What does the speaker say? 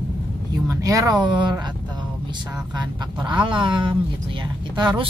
Human error atau misalkan faktor alam gitu ya. Kita harus